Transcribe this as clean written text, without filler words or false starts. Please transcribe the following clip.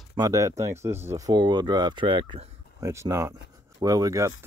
My dad thinks this is a four-wheel drive tractor. It's not. Well, we got